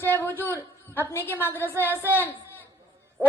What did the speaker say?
সাহেব হুজুর, আপনি কি মাদ্রাসায় আছেন?